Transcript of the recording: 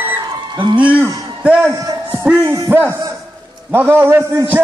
The new 10th Spring Fest Naga Wrestling.